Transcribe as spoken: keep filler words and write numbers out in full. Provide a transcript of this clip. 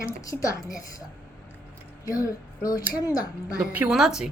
양치도 안 했어. 로, 로션도 안 너 발랐어. 피곤하지?